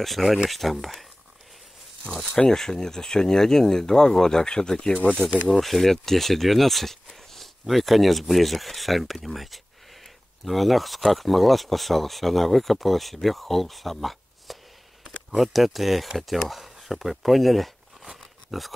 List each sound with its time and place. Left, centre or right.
0.0 s speech: centre
2.2 s speech: centre
5.5 s speech: centre
18.0 s a sound: centre